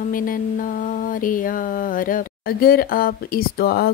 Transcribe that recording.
मिनन्नार या रब। अगर आप इस दुआ।